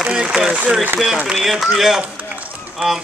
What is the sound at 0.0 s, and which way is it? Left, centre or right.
Speech, centre.